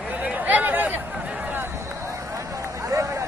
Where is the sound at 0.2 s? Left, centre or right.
Centre.